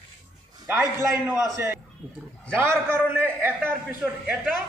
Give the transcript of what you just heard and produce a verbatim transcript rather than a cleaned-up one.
গাইডলাইনো আছে, যাৰ কাৰণে এটাৰ পিছত এটা।